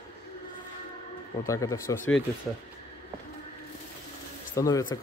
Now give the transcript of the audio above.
Вот так это все светится. Становится.